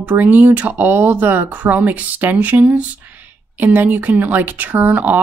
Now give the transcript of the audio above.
Bring you to all the Chrome extensions, and then you can like turn off.